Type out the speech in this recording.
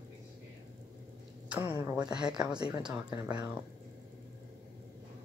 I don't remember what the heck I was even talking about.